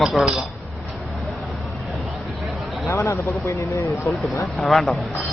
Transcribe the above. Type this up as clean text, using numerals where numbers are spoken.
குரல் தான். நான் வேணா அந்த பக்கம் போய் நின்று சொல்லட்டுமா? வேண்டாம்.